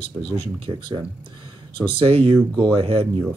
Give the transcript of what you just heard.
Disposition kicks in. So say you go ahead and you